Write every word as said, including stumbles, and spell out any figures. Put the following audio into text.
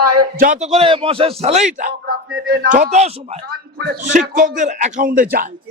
যাতে করে এ মাসের স্যালারিটা যত সময় শিক্ষকদের অ্যাকাউন্টে যায়।